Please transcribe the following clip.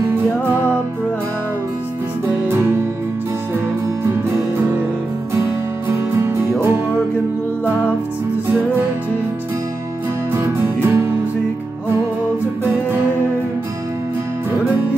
The opera house, the stage is empty there. The organ loft's deserted, the music halls are bare. But a